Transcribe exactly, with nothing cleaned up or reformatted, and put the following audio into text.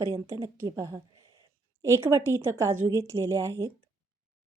नक्की पहा. एक वाटी इथं काजू घेतलेले आहेत.